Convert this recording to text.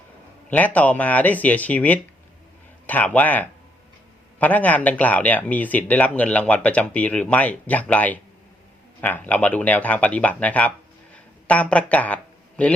และต่อมาได้เสียชีวิต ถามว่า พนักงานดังกล่าวเนี่ยมีสิทธิ์ได้รับเงินรางวัลประจำปีหรือไม่อย่างไร เรามาดูแนวทางปฏิบัตินะครับ ตามประกาศใน